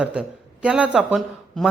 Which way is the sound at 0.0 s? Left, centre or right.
Centre.